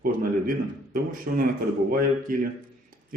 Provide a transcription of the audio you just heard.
Кожна людина, тому що вона не перебуває в тілі.